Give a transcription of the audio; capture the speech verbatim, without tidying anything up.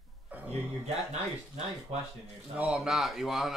You you got now you're now you're questioning yourself. No, I'm not. You want?